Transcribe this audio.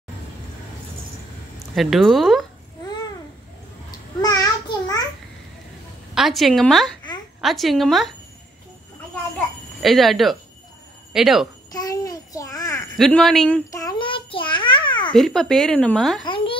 அடு ஆச்சி எங்கம்மா? ஆச்சி எங்கம்மா? இது அடோ எடோ. Good morning. பெரியப்பா பேர் என்னம்மா?